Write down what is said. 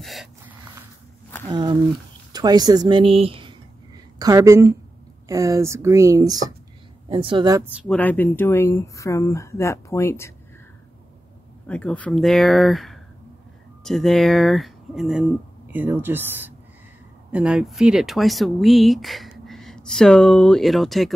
Twice as many carbon as greens. And so that's what I've been doing from that point. I go from there to there, and then it'll just, and I feed it twice a week, so it'll take